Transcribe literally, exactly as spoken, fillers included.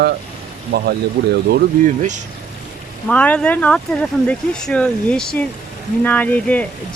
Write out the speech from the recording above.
Mahalle buraya doğru büyümüş. Mağaraların alt tarafındaki şu yeşil minareli.